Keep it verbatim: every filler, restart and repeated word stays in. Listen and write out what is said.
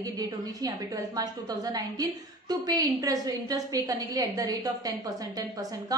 Date होनी चाहिए यहाँ पे twelfth March two thousand nineteen. To pay interest, interest pay करने के लिए at the rate of ten percent, ten percent का।